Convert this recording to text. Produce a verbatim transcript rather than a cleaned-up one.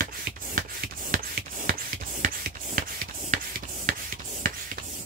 (no speech)